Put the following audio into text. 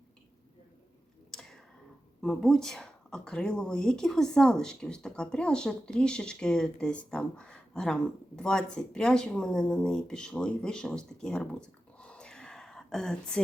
Мабуть, акрилової, якихось залишків. Ось така пряжа, трішечки десь там грам 20 пряжі в мене на неї пішло, і вийшов ось такий гарбузик. Це